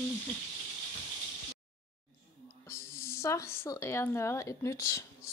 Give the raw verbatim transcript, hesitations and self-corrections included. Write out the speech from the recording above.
Så sidder jeg og nørder et nyt.